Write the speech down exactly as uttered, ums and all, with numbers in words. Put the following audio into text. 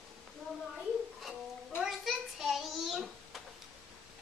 Mama, are you cold? Where's the teddy?